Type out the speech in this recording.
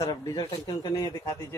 तरफ डीजल टंकी उनका नहीं है, दिखा दीजिए।